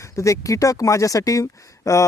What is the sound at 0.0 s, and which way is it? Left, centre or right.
Speech, left.